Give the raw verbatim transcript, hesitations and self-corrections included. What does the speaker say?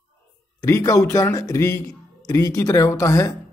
री का उच्चारण री री की तरह होता है।